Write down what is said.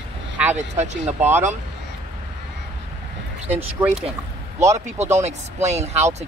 Have it touching the bottom and scraping. A lot of people don't explain how to